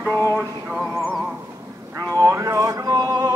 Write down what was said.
Angoscia, gloria, gloria.